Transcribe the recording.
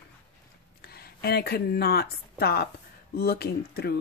And I could not stop looking through.